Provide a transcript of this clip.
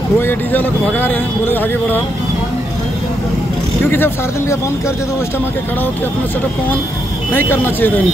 वो ये डीजे वाला को भगा रहे हैं, बोले आगे बढ़ाओ, क्योंकि जब सारे दिन भैया बंद कर दिया तो उस टाइम आके खड़ा होकर अपने सेटअप को ऑन नहीं करना चाहिए था।